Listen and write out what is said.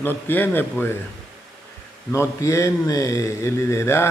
No tiene, pues, no tiene el liderazgo.